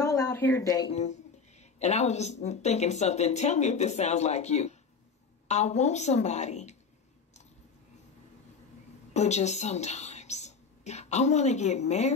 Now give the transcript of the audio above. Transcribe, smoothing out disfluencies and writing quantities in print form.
Y'all out here dating, and I was just thinking something. Tell me if this sounds like you. I want somebody, but just sometimes. I want to get married.